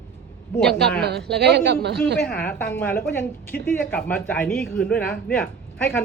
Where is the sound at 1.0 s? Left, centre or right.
Right.